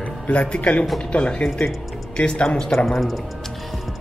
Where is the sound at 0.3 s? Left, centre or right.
Left; by 3.2 s centre.